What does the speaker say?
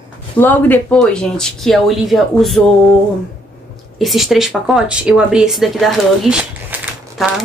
Logo depois, gente, que a Olivia usou esses três pacotes, eu abri esse daqui da Huggies, tá?